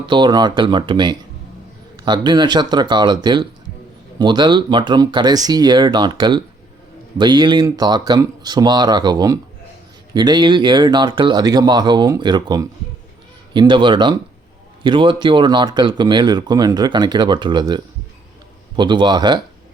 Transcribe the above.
21 நாட்கள் மட்டுமே. அக்னி நட்சத்திர காலத்தில் முதல் மற்றும் கடைசி 7 நாட்கள் வெயிலின் தாக்கம் சுமாராகவும், இடையில் 7 நாட்கள் அதிகமாகவும் இருக்கும். இந்த வருடம் 21 நாட்களுக்கு மேல் இருக்கும் என்று கணக்கிடப்பட்டுள்ளது. பொதுவாக.